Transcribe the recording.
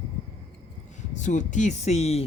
สูตรที่